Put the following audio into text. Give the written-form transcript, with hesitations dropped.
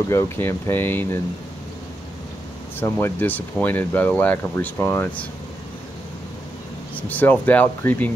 campaign and somewhat disappointed by the lack of response. Some self-doubt creeping